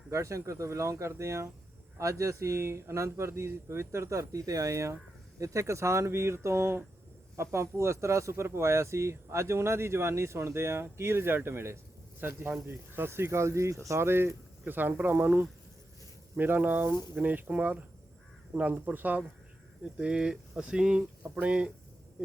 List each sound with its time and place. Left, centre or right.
0.1 s speech: right; by 21.7 s centre